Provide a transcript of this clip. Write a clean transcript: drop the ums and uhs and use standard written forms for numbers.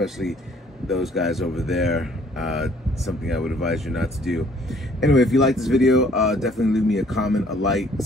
Especially those guys over there, something I would advise you not to do. Anyway, if you like this video, definitely leave me a comment, a like,